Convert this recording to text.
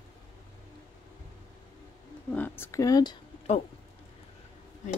That's good. Oh, I